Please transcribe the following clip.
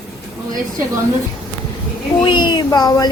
ও এসছে গন্ধ। ওই বাবা।